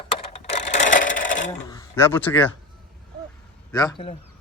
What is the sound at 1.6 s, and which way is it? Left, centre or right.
Speech, centre.